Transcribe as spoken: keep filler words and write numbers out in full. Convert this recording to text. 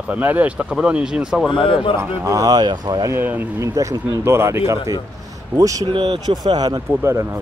معليش تقبلوني نجي نصور؟ معليش. مرحبا. آه يا خويا، يعني من ذاك ندور على quartier. واش تشوف فيها أنا ال poubelle أنا؟